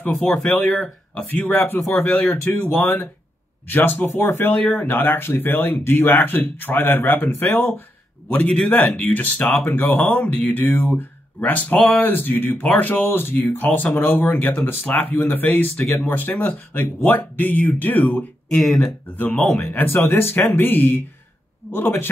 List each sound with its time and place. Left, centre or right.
0.2 s speech: left
2.0 s speech: left
9.7 s speech: left
10.7 s speech: left
18.6 s speech: centre
19.1 s speech: left
20.2 s speech: left